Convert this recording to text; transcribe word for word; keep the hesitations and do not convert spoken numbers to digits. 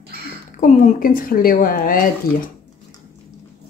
كم ممكن تخليوها عادية.